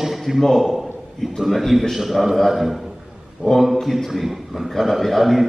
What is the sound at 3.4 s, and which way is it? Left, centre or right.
Speech, centre.